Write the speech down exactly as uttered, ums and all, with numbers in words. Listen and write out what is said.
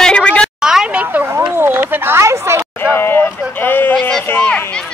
Here we go. I make the rules and I say. And A.